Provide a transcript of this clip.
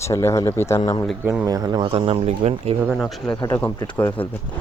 ছেলে হলে পিতার নাম লিখবেন, মেয়ে হলে মাতার নাম লিখবেন। এইভাবে নকশা লেখাটা কমপ্লিট করে ফেলবেন।